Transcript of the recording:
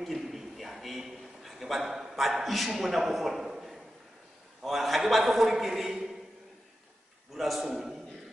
Ke nnete, ga ke but issue mona ko gore ga ke batle gore ke re Burasoni.